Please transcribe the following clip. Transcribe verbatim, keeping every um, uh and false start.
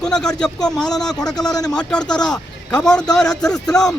కాడ చెప్పుకో మాలనా కొడకలారని మాట్లాడతారా? ఖబర్దార్, హెచ్చరిస్తున్నాం.